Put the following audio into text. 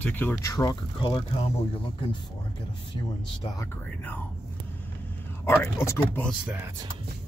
Particular truck or color combo you're looking for, I've got a few in stock right now. All right, let's go buzz that.